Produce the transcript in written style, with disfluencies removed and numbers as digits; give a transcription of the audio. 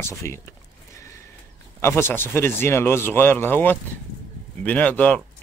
عصافير. قفص عصافير الزينة اللي هو الصغير دهوت بنقدر.